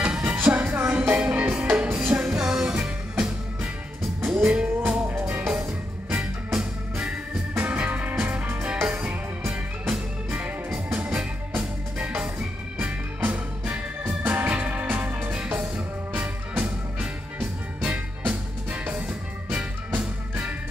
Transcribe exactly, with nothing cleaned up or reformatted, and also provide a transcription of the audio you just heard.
Shine, shine, oh.